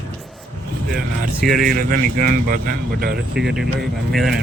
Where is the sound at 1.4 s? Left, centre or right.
Centre.